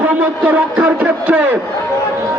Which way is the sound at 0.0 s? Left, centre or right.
Right.